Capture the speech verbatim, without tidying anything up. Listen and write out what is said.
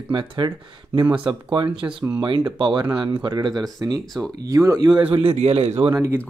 Method ನಿಮ್ಮ subconscious mind ಪವರ್ನ ನಾನು ನಿಮ್ಗೆ ಹೊರಗಡೆ ತರಿಸ್ತೀನಿ. So you you guys will realise, oh, ನನಗೆ ಇದು.